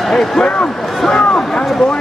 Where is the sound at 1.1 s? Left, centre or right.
Left.